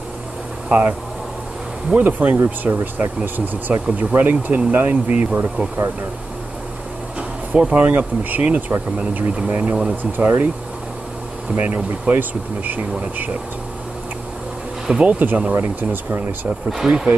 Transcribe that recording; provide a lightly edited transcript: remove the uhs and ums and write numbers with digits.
Hi, we're the Fraen Group service technicians that cycled your Redington 9V vertical cartoner. Before powering up the machine, it's recommended you read the manual in its entirety. The manual will be placed with the machine when it's shipped. The voltage on the Redington is currently set for 3-phase